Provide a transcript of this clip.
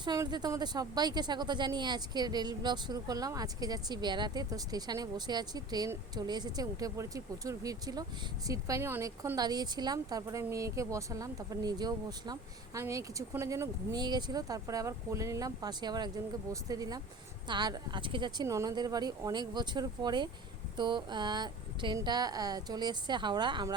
ফ্যামিলিতে তোমাদের সবাইকে স্বাগত জানিয়ে আজকে রেল ব্লগ শুরু করলাম। আজকে যাচ্ছি বেড়াতে। তো স্টেশনে বসে আছি, ট্রেন চলে এসেছে, উঠে পড়েছি। প্রচুর ভিড় ছিল, সিট পাইনি, অনেকক্ষণ দাঁড়িয়েছিলাম। তারপরে মেয়েকে বসালাম, তারপর নিজেও বসলাম। আর মেয়ে কিছুক্ষণের জন্য ঘুমিয়ে গেছিলো, তারপরে আবার কোলে নিলাম, পাশে আবার একজনকে বসতে দিলাম। আর আজকে যাচ্ছি ননদের বাড়ি অনেক বছর পরে। তো ট্রেনটা চলে এসছে হাওড়া। আমরা।